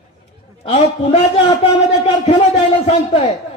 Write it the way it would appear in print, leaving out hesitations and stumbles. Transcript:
अहो, कुणाच्या हातामध्ये कारखाना द्यायला सांगताय?